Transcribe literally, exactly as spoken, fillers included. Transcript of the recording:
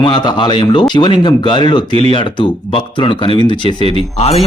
సోమనాథ ఆలయంలో శివలింగం గాలిలో తేలియాడుతూ భక్తులను కనువిందు చేసేది. ఆలయం.